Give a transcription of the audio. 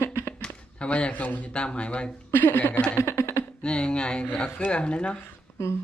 ถ้าว่าอยากส่งไปติดตามหายว่าเกลือก็ได้นี่ง่ายๆก็เอาเกลือนั่นเนาะ